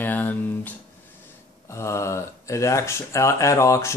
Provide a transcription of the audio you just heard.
And at auction.